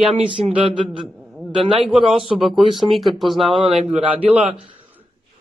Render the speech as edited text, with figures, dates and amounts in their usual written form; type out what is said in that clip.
Ja mislim da najgora osoba koju sam ikad poznavala ne bi uradila.